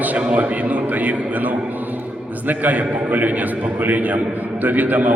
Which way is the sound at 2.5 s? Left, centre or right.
Right.